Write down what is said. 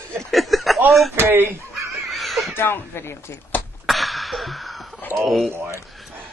OP. Don't videotape. Oh boy.